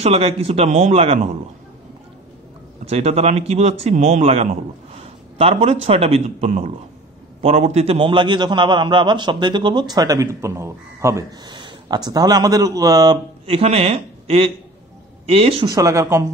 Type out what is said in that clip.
সুশলাকায় কিছুটা মোম লাগানো হলো। আচ্ছা, এটা দ্বারা আমি কি বোঝাচ্ছি? মোম লাগানো হলো, তারপরে 6টা বিট উৎপন্ন হলো। পরবর্তীতে মোম লাগিয়ে যখন আবার আমরা আবার শব্দায়িত করবো, 6টা বিট উৎপন্ন হবে। আচ্ছা, তাহলে আমাদের এখানে এ সুশলাকার।